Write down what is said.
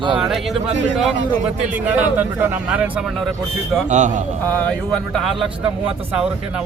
ಅಣ್ಣ, ಇದು ಬಂದ್ಬಿಟ್ಟು ಬತ್ತಿ ಲಿಂಗಣ್ಣ ಅಂತ ಅಂದ್ಬಿಟ್ಟು ನಮ್ಮ ನಾರಾಯಣ ಸಾಮಣ್ಣವರೇ ಕೊಡ್ಸಿದ್ದು. ಇವು ಬಂದ್ಬಿಟ್ಟು 6,30,000ಕ್ಕೆ ನಾವು.